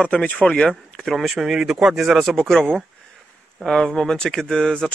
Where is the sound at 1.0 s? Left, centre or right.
Centre.